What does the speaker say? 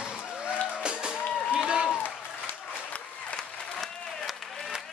Vielen Dank.